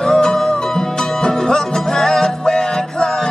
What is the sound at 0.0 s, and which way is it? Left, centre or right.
Music, centre.